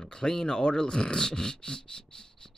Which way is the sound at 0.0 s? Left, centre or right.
Left.